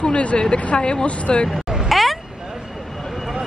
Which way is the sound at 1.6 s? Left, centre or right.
Centre.